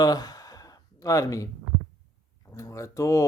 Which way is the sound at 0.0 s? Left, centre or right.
Left.